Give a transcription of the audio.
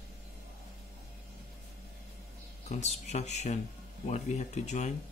Construction, what we have to join?